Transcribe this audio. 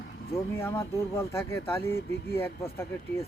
জমি আমার দুর্বল থাকে তাহলে বিঘি এক বস্তাকে টিএস।